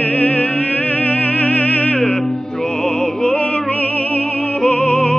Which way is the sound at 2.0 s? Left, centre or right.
Centre.